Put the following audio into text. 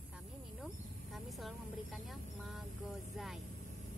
Kami minum, kami selalu memberikannya Magozyme.